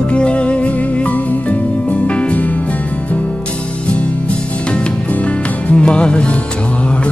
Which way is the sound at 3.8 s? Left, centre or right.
Left.